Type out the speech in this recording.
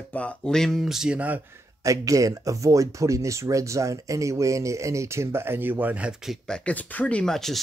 Limbs, you know. Again, avoid putting this Redzone anywhere near any timber and you won't have kickback. It's pretty much as